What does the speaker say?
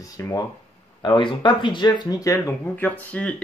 6 mois. Alors ils ont pas pris Jeff, nickel, donc Booker T.